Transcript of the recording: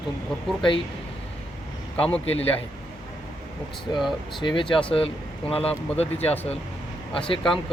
भरपूर काही कामं केलेले आहेत. मग सेवेचे असेल, कोणाला मदतीचे असेल, असे काम.